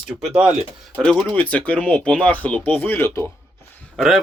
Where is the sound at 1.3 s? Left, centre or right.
Centre.